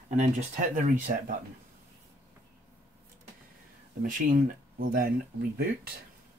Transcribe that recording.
And then just hit the reset button. The machine will then reboot.